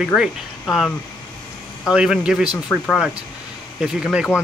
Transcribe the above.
Great. I'll even give you some free product if you can make one.